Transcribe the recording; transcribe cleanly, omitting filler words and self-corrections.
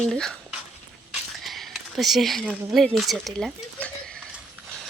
പക്ഷേ ഞങ്ങൾ എണീച്ചിട്ടില്ല.